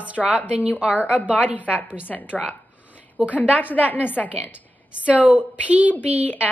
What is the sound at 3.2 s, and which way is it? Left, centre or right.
Speech, right.